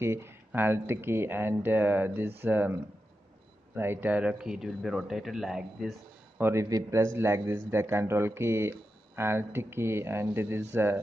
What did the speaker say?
Key, Alt key and this right arrow key, it will be rotated like this. Or if we press like this, the control key, Alt key and this.